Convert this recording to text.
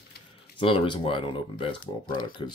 It's another reason why I don't open basketball product, because